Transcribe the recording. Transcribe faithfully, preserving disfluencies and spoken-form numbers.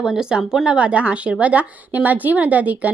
ಒಂದು ಸಂಪೂರ್ಣವಾದ ಆಶೀರ್ವಾದ ನಿಮ್ಮ ಜೀವನದ ದಿಕ್ಕನ್ನು.